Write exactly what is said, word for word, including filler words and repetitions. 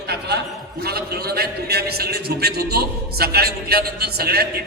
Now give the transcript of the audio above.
टाकला, कुणाला कळलं नाही. तुम्ही आम्ही सगळे झोपेत होतो. सकाळी उठल्यानंतर सगळ्या.